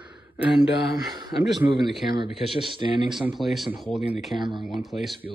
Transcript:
And I'm just moving the camera because just standing someplace and holding the camera in one place feels